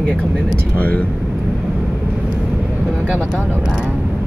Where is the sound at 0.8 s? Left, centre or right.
Left.